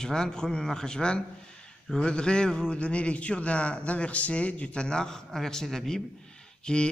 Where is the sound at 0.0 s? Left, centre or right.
Centre.